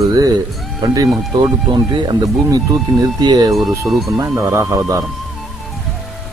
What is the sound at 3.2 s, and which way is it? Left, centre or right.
Speech, right.